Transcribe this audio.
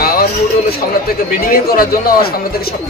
আমার মূল হলো সামনে থেকে ব্রিডিং করার জন্য আমার সামনে থেকে সব।